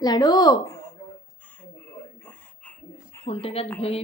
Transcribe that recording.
লাডু। ফোনটাকে আজ ভেঙে।